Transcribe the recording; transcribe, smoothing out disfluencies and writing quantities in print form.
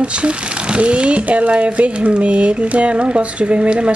E ela é vermelha, não gosto de vermelha, mas